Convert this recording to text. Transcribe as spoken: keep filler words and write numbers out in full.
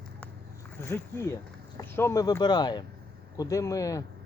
В житті, що ми вибираємо? Куди ми